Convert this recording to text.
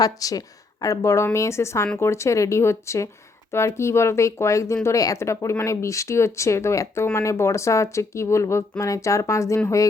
খাচ্ছে। আর বড় মেয়ে এসে স্নান করছে, রেডি হচ্ছে। তো আর কী বলতো, এই কয়েকদিন ধরে এতটা পরিমাণে বৃষ্টি হচ্ছে, তো এত মানে বর্ষা হচ্ছে, কী বলবো, মানে 4-5 দিন হয়ে।